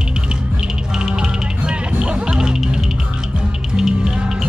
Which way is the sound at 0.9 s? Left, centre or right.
Centre.